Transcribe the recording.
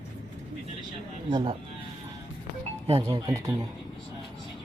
Nala. Yan, pindutin nyo.